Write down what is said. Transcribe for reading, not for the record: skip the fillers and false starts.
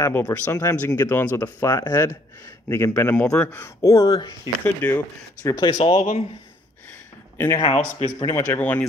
Cabover. Sometimes you can get the ones with a flat head and you can bend them over, or you could do is replace all of them in your house, because pretty much everyone